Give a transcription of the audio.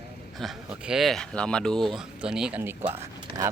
โอเค เรามาดูตัวนี้กันดีกว่านะครับ